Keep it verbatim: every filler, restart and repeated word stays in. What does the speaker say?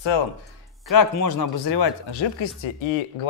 Целом, как можно обозревать жидкости и говорить